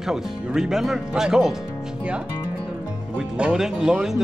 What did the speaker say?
Coat, you remember? Was cold. Yeah, I don't remember. With loading.